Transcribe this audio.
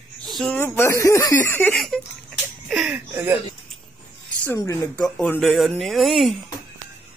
Super. Sum din nagkaon dayan ni ay.